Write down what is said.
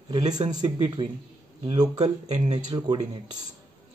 Relationship between local and natural coordinates.